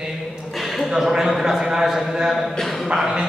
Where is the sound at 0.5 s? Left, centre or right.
Centre.